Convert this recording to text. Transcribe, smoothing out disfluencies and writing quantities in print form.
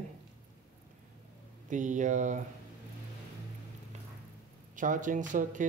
The charging circuit.